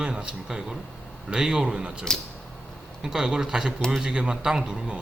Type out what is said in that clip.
해놨습니까? 이거를 레이어로 해놨죠. 그러니까 이거를 다시 보여지게만 딱 누르면.